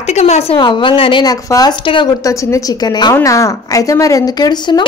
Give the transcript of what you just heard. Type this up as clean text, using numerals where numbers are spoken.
కార్తీక మాసం అవ్వంగానే నాకు ఫస్ట్ గా గుర్తొచ్చింది చికెన్. అవునా? అయితే మరి ఎందుకు ఏడుస్తున్నావు?